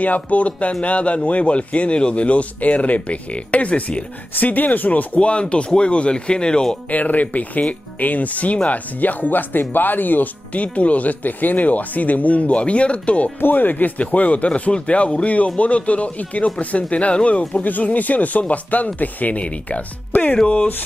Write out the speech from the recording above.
Aporta nada nuevo al género de los RPG. Es decir, si tienes unos cuantos juegos del género RPG encima, si ya jugaste varios títulos de este género así de mundo abierto, puede que este juego te resulte aburrido, monótono y que no presente nada nuevo porque sus misiones son bastante genéricas. Pero